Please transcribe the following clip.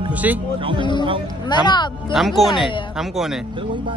खुशी, हम कौन है? हम कौन है?